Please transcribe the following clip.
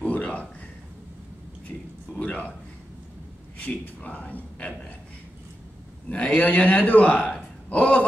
Urak, urak, sitvány ebek. Ne éljen Eduárd! Hol